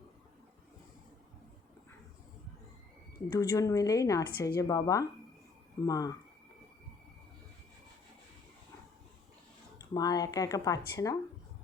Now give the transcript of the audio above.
দুজন মিলেই নাড়ছে, যে বাবা মা। মা একা একা পারছে না।